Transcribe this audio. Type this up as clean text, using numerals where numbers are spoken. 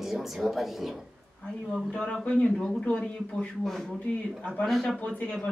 Ndiri mudzimu pachinyepo. Aiwa, kutaura kwenyu ndokutoripo shuwa, ndokuti hapana chapotseka.